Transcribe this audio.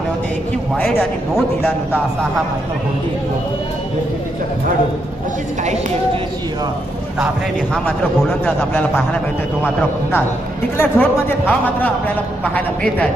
होते, एकही वाईड आणि नो दिला नव्हता असा हा मायकल होल्डी वेस्ट इंडिजचा खेळाडू. अशीच काहीशी यष्टीशी दाबलेली हा मात्र गोलंदाज आपल्याला पाहायला मिळतोय, तो मात्र कुणाल. डिक्लेअर झोनमध्ये धाव मात्र आपल्याला पाहायला मिळत आहे.